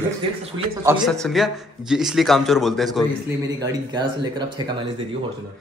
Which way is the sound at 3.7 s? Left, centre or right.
Centre.